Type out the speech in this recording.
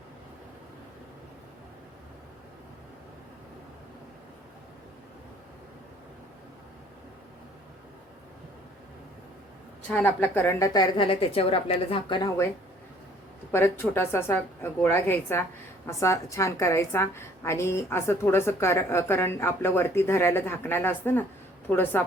छान आपला करंडा तयार झाला. त्याच्यावर आपल्याला झाकण हवं आहे. परत छोटासा असा गोळा घ्यायचा, असा छान करायचा आणि असं थोडंसं आपलं वरती धरायला झाकणाला असतं ना, थोडंसं.